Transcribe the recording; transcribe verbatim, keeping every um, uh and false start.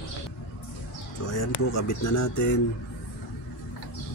So ayan po, kabit na natin.